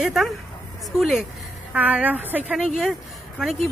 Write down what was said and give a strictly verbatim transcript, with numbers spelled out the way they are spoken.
যেতাম স্কুলে, আর সেখানে গিয়ে মানে কি।